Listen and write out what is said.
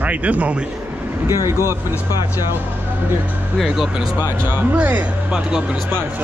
Right this moment. We getting ready to go up in the spot, y'all. We gotta go up in the spot, y'all. Man. About to go up in the spot, y'all.